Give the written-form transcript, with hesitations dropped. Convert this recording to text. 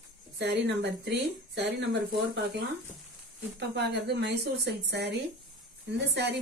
Saree number 3. Saree number 4 பார்க்கலாம். இப்போ பார்க்கறது மைசூர் சில்க் saree. இந்த saree.